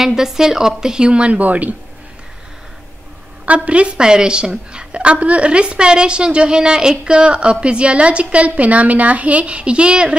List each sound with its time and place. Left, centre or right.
0.0 s speech: centre; by 1.8 s right
3.4 s a woman's voice: right